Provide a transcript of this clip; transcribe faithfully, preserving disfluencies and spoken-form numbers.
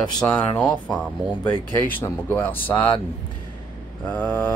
Signing off. I'm on vacation. I'm gonna go outside and uh,